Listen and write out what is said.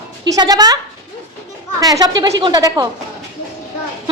কি সাজাবা? হ্যাঁ, সবচেয়ে বেশি কোনটা দেখো।